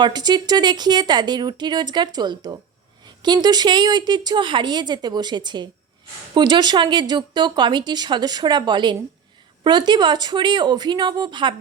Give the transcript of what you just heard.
পটচিত্র দেখিয়ে তাদের রুটি রোজগার চলত। কিন্তু সেই ঐতিহ্য হারিয়ে যেতে বসেছে। পুজোর সঙ্গে যুক্ত কমিটির সদস্যরা বলেন, প্রতি বছরই অভিনব ভাব।